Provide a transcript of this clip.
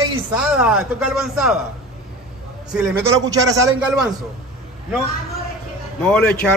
Guisada, esto es garbanzada. Si le meto la cuchara sale en garbanzo. No. No le echaron.